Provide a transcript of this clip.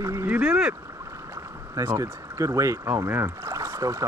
You did it! Nice, good weight. Oh man. Stoked.